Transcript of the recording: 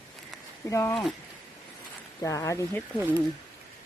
พี่น้อง จ๋า นี่เห็ดเผิ้ง